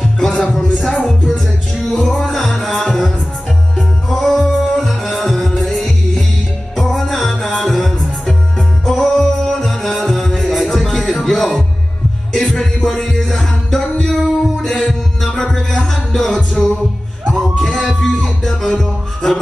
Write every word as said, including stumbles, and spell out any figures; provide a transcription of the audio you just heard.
But I promise I will protect you. Oh na na na. Oh na na na na. Oh na na na. Oh na na na. I take it in, yo. If anybody lays a hand on you, then I'ma bring a hand or two. I don't care if you hit them or not. I'm